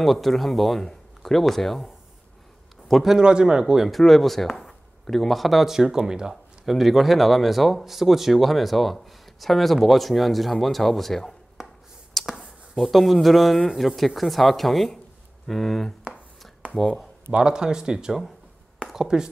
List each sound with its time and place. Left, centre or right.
0.0 s speech: centre
2.9 s a man's voice: centre
3.2 s speech: centre
3.9 s speech: centre
6.6 s speech: centre
11.6 s finger snapping: centre
12.2 s a sound: centre
12.7 s speech: centre
17.3 s speech: centre